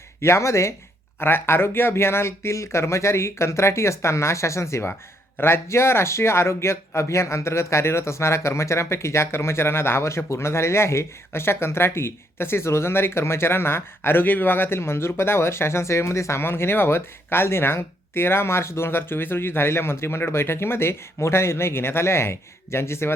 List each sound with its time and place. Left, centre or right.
0.2 s speech: left
1.2 s speech: left